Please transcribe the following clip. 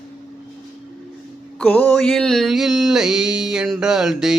கோயில் இல்லை என்றால்.